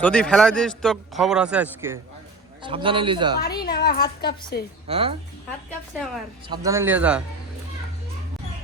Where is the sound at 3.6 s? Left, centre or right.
Left.